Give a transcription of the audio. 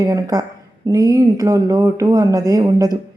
కనుక నీ ఇంట్లో లోటు అన్నదే ఉండదు.